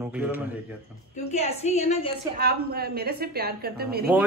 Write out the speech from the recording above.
चलो मैं लेके आता हूँ। क्योंकि ऐसे ही है ना, जैसे आप मेरे से प्यार करते हो, मेरी वो।